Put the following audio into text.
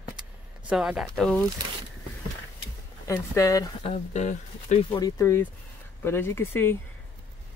So I got those instead of the 343s. But as you can see,